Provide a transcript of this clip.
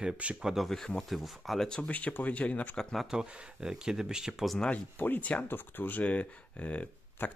Przykładowych motywów. Ale co byście powiedzieli na przykład na to, kiedy byście poznali policjantów, którzy tak